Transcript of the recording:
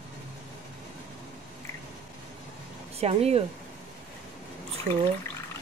香油、醋。